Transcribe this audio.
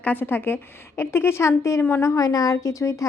কাছে থাকে, এর থেকে শান্তির মনে হয় না আর কিছুই থাকে।